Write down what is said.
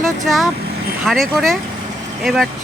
চা ভারে করে এবার।